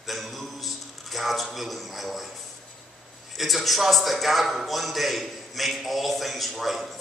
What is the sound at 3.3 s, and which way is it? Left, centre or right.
A man's voice, centre.